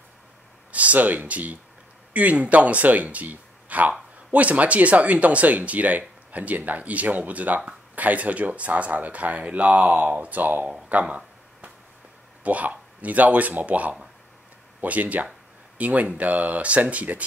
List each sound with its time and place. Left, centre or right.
0.7 s a man's voice: right
10.9 s a sound: right
12.4 s speech: right